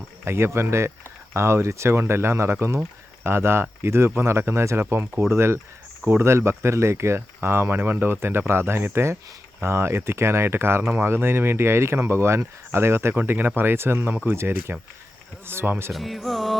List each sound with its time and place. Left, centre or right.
0.3 s speech: right
15.9 s music: centre